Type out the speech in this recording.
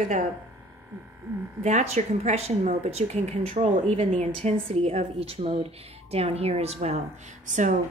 That's your compression mode, but you can control even the intensity of each mode down here as well. So.